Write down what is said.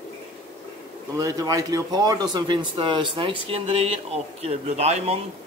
De heter White Leopard och sen finns det Snakeskin i och Blue Diamond.